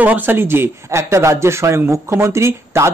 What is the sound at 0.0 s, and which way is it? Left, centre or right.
Speech, right.